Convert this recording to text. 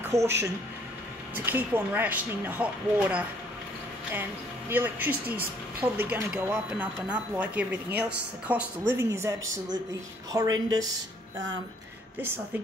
Caution to keep on rationing the hot water, and the electricity's probably going to go up and up and up like everything else. The cost of living is absolutely horrendous. This, I think,